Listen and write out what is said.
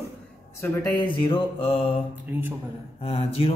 इसमें बेटा ये zero ring show कर रहा है। 0।